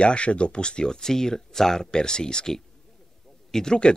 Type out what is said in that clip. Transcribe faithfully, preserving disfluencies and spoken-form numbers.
Jaše dopustio Cir, car Persijski. I druge.